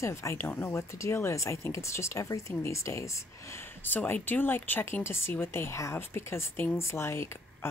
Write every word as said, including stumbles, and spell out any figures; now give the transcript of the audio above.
I don't know what the deal is. I think it's just everything these days. So I do like checking to see what they have, because things like